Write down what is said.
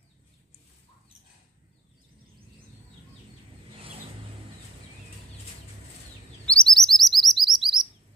(no speech)